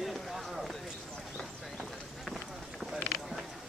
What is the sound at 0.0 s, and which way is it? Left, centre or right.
Run, centre.